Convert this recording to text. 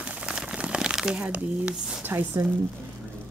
They had these Tyson.